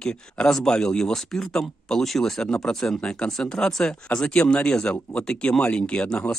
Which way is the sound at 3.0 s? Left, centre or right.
Left.